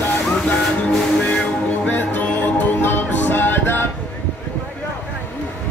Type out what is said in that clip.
Grudado no meu cobertor, tu não sai da.